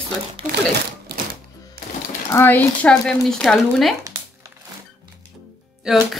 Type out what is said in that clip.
Pufuleți. Aici avem niște alune.